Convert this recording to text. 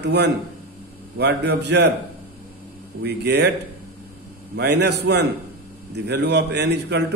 To 1. What do you observe? We get minus 1. The value of n is equal to